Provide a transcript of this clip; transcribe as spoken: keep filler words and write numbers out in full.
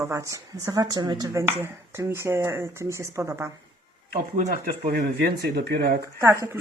Zobaczymy, czy będzie, czy mi się, czy mi się spodoba. O płynach też powiemy więcej dopiero jak Tak, jak już.